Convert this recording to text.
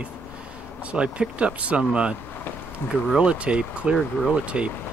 So I picked up some Gorilla Tape, clear Gorilla Tape.